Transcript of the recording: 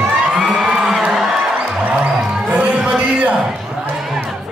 Daniel Padilla.